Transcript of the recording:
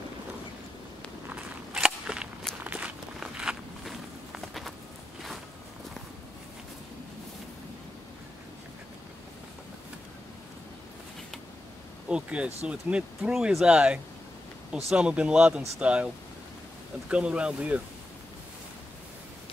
Okay, so it went through his eye, Osama bin Laden style, and come around here.